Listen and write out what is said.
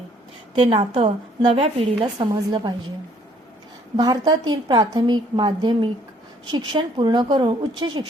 ते नातं नव्या पिढीला समजलं पाहिजे. भारतातील प्राथमिक, माध्यमिक शिक्षण पूर्ण करून उच्च शिक्षण.